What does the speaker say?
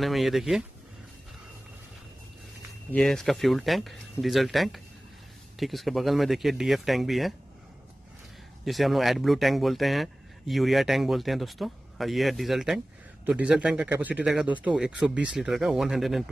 में ये देखिए, ये है इसका fuel tank, diesel tank. ठीक, इसके बगल में देखिए डीएफ टैंक भी है, जिसे हम लोग add blue tank बोलते हैं, यूरिया टैंक बोलते हैं दोस्तों। और ये है डीजल टैंक। तो डीजल टैंक का कैपेसिटी रहेगा दोस्तों 120 लीटर का, 120।